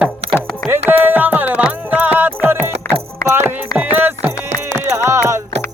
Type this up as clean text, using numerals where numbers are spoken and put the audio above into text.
এই যে আমার ভাঙ্গা তরি পাড়ি দিয়েছি আজ।